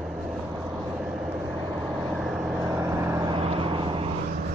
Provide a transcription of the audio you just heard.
(no speech)